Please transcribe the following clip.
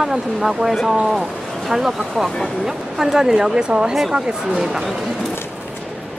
하면 된다고 해서 달러 바꿔왔거든요. 환전을 여기서 해가겠습니다.